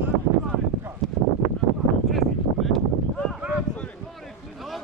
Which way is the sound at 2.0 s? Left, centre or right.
Centre.